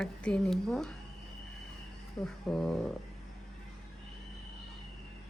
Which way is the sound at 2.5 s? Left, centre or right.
Centre.